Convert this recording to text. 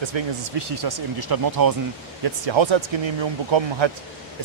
Deswegen ist es wichtig, dass eben die Stadt Nordhausen jetzt die Haushaltsgenehmigung bekommen hat.